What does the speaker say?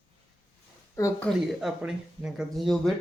રખડીએ આપણે, નકર જો.